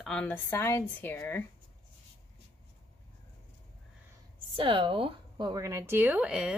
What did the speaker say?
On the sides here. So what we're gonna do is